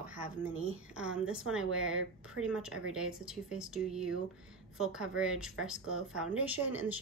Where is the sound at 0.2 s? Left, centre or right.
Right.